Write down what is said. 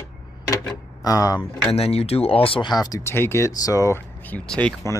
And then you do also have to take it. So if you take one